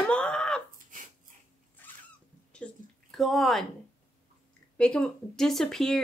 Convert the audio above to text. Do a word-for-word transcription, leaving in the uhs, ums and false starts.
Off! Just gone. Make them disappear.